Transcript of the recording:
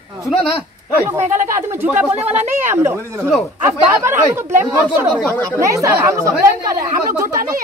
सुनो ना, हम लोग मेघालय का आदमी झूठा बोलने वाला नहीं है हम लोग। सुनो, आप बार बार हम लोग को ब्लेम मत करो। नहीं सर, हम लोग को ब्लेम कर रहे हैं, हम लोग झूठा नहीं है।